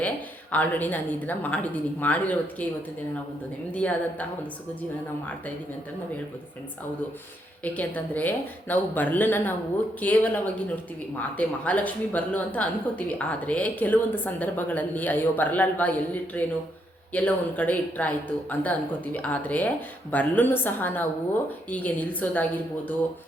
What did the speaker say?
Already ನಾನು ಇದನ್ನು ಮಾಡಿದ್ದೀನಿ. ಮಾಡಿರೋ ಹೊತ್ತಿಗೆ ಇವತ್ತಿನ ದಿನ ನಾವು ಒಂದು ನೆಮ್ಮದಿಯಾದಂತಹ ಒಂದು ಸುಖ ಜೀವನ ನಾವು ಮಾಡ್ತಾಯಿದ್ದೀವಿ ಅಂತ ನಾವು ಹೇಳ್ಬೋದು ಫ್ರೆಂಡ್ಸ್. ಹೌದು, ಏಕೆ ಅಂತಂದರೆ ನಾವು ಬರ್ಲನ್ನ ನಾವು ಕೇವಲವಾಗಿ ನೋಡ್ತೀವಿ, ಮಾತೆ ಮಹಾಲಕ್ಷ್ಮಿ ಬರ್ಲು ಅಂತ ಅನ್ಕೋತೀವಿ. ಆದರೆ ಕೆಲವೊಂದು ಸಂದರ್ಭಗಳಲ್ಲಿ ಅಯ್ಯೋ ಬರಲಲ್ವಾ, ಎಲ್ಲಿಟ್ರೇನು, ಎಲ್ಲೋ ಒಂದು ಕಡೆ ಇಟ್ಟರಾಯಿತು ಅಂತ ಅನ್ಕೋತೀವಿ. ಆದರೆ ಬರ್ಲನ್ನು ಸಹ ನಾವು ಹೀಗೆ ನಿಲ್ಲಿಸೋದಾಗಿರ್ಬೋದು.